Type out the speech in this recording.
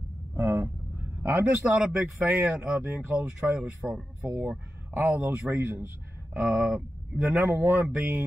I'm just not a big fan of the enclosed trailers for all those reasons. The number one being